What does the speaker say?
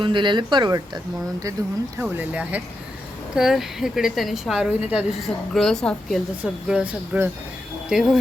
दिलेले परवडतात, म्हणून ते धुवून ठेवलेले आहेत. तर इकडे त्यांनी शारोहीने त्या दिवशी सगळं साफ केलं, तर सगळं सगळं ते.